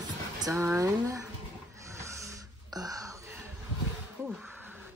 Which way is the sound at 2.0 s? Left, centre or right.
Centre.